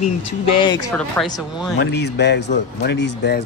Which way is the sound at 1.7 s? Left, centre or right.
Left.